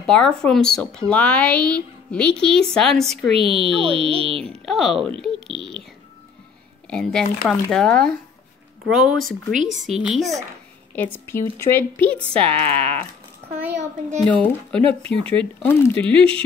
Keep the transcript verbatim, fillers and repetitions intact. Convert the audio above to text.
Bathroom Supply Leaky Sunscreen. Oh, leaky. And then from the Gross Greasies, it's Putrid Pizza. Can I open this? No, I'm not putrid. I'm delicious.